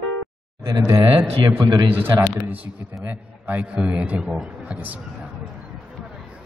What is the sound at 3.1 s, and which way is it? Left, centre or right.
A man's voice, right.